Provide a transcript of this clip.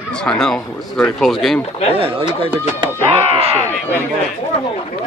I know, it's a very close game. Yeah, all you guys are just popping up and shit.